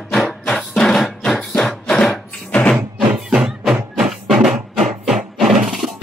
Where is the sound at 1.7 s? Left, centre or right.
Centre.